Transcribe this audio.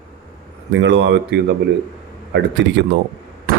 നിങ്ങളും ആ വ്യക്തിയും തമ്മിൽ അടുത്തിരിക്കുന്നോ.